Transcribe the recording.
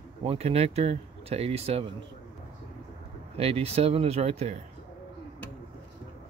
One connector to 87. 87 is right there.